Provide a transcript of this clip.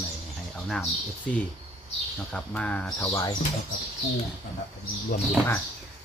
ให้เอาน้ำ FC นะครับมาถวายนะครับผู้นะครับร่วมบุญมา